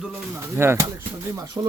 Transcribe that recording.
হ্যাঁ। কালেকশন রিমা।